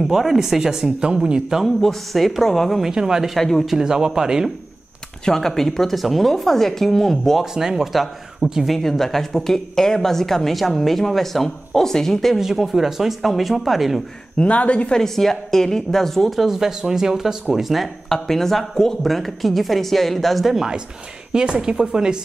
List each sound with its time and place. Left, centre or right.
0.1 s speech: centre
1.8 s speech: centre
2.8 s speech: centre
3.3 s speech: centre
3.6 s speech: centre
5.2 s speech: centre
7.5 s speech: centre
12.4 s speech: centre
14.4 s a woman's voice: left
15.0 s speech: centre
21.3 s speech: centre